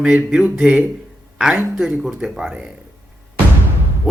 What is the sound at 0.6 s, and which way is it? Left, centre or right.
Speech, centre.